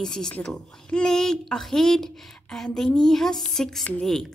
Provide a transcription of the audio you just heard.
Is his little head, and then he has 6 legs.